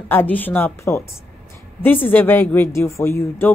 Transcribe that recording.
additional plot. This is a very great deal for you. Don't